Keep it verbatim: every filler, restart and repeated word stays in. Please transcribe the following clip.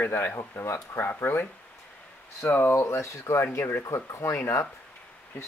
That I hooked them up properly. So let's just go ahead and give it a quick clean up, just